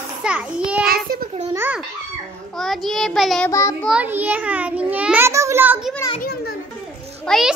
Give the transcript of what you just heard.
ये ऐसे पकड़ो ना। और ये बड़े बाबू और ये हानी है। मैं तो व्लॉग ही बना रही हूँ हम दोनों। और ये।